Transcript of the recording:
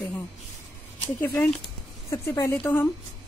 हैं। देखिए फ्रेंड्स, सबसे पहले तो हम